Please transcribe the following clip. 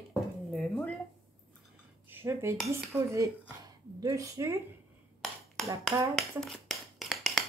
Le moule, je vais disposer dessus la pâte.